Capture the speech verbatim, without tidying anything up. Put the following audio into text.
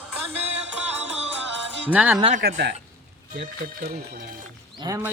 ના ના કરતા. કેપ કટ કરવું પડે એમ. એમ.